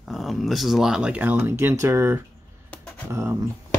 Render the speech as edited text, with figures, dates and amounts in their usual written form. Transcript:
This is a lot like Allen and Ginter.